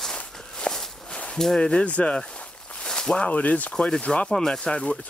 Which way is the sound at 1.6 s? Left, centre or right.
Left.